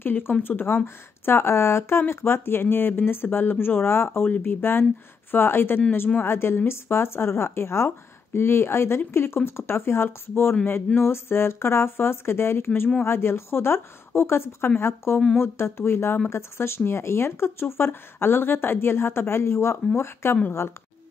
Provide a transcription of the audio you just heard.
لكم توضعوهم حتى كمقبط يعني بالنسبة للمجوره أو البيبان. فايضا مجموعة ديال المصفات الرائعة اللي أيضا يمكن لكم تقطعوا فيها القزبور، معدنوس، الكرافس، كذلك مجموعة ديال الخضر، وكتبقى معكم مده طويلة ما كتخسرش نهائيا. كتوفر على الغطاء ديالها طبعا اللي هو محكم الغلق.